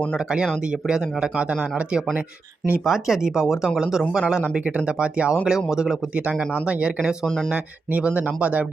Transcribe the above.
உன்னோட கல்யாணம் வந்து எப்படியாவது நடக்கும், அதை நான் நடத்தி வைப்பேன்னு. நீ பாத்தியா தீபா, ஒருத்தவங்க வந்து ரொம்ப நாளாக நம்பிக்கிட்டு இருந்த பாத்தியா, அவங்களே முதுகில் குத்திட்டாங்க. நான் தான் ஏற்கனவே சொன்னேன்னு, நீ வந்து நம்பாத.